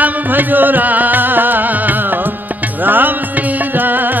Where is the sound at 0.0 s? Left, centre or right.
Right.